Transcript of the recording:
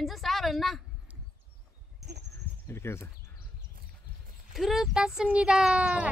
완전 쌀었나? 이렇게 해서. 두릅 땄습니다.